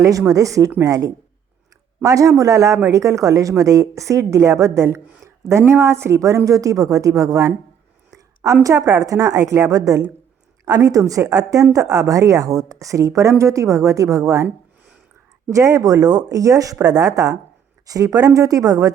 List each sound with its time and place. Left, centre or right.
0.0 s a woman's voice: right
8.6 s a woman's voice: right
15.4 s speech: right